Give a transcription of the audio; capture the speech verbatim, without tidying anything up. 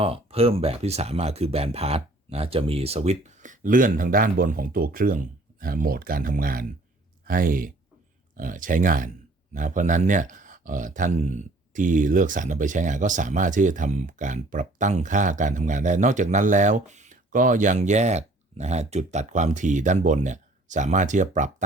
เพิ่มแบบที่สามมาคือ bandpass นะจะมีสวิตช์เลื่อนทางด้านบนของตัวเครื่องนะโหมดการทำงาน ให้ ใช้งานนะเพราะนั้นเนี่ย ท่านที่เลือกสรรเอาไปใช้งานก็สามารถที่จะทำการปรับตั้งค่าการทำงานได้ นอกจากนั้นแล้วก็ยังแยกนะฮะจุดตัดความถี่ด้านบนเนี่ยสามารถที่จะปรับ